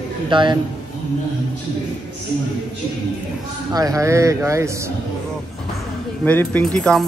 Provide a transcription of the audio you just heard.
डायन। आय hi guys, मेरी पिंकी काम।